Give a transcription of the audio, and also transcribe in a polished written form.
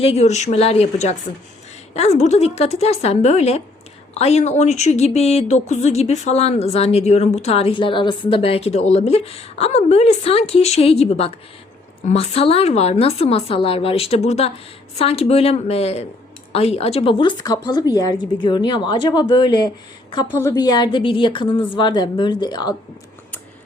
Görüşmeler yapacaksın. Yalnız burada dikkat edersen böyle ayın 13'ü gibi 9'u gibi falan zannediyorum, bu tarihler arasında belki de olabilir. Ama böyle sanki şey gibi bak, masalar var. Nasıl masalar var? İşte burada sanki böyle ay acaba burası kapalı bir yer gibi görünüyor ama acaba böyle kapalı bir yerde bir yakınınız var da böyle de.